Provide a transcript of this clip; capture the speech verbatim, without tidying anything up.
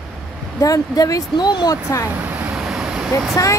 There, there is no more time. The time.